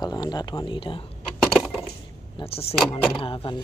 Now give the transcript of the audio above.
Color on that one either. That's the same one I have, and